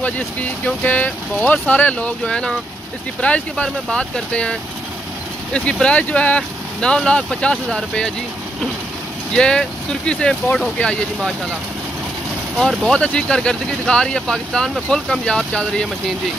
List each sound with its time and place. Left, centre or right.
0.0 s speech: centre
9.3 s speech: centre
12.8 s speech: centre